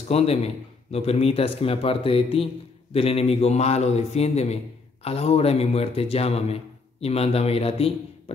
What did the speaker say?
Escóndeme, no permitas que me aparte de ti, del enemigo malo defiéndeme, a la hora de mi muerte llámame y mándame ir a ti.